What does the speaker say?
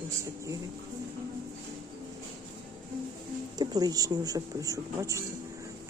Ось такий. Тепличні вже пишуть, бачите?